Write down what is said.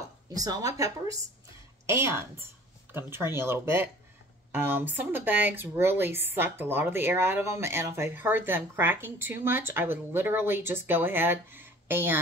You saw my peppers, and I'm going to turn you a little bit. Some of the bags really sucked a lot of the air out of them, and if I heard them cracking too much, I would literally just go ahead and